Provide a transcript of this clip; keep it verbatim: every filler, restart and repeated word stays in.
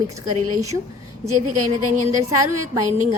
Mix કરી લઈશું, જેથી કરીને તેની અંદર સારું એક બાઇન્ડિંગ.